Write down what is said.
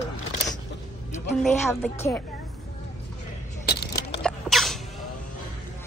And they have the kit.